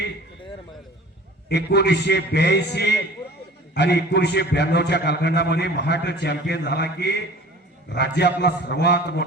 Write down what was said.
1982 आणि 1992च्या कालखंडामध्ये महाराष्ट्र चॅम्पियन झाला की राज्यातला सर्वात मोठा.